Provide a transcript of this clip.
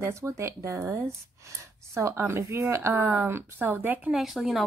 That's what that does. So if you're so that can actually, you know,